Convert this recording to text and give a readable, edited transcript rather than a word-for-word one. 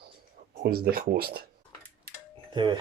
Ось де хвост. Диви.